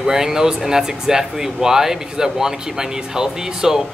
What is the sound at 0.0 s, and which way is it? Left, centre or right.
Speech, centre.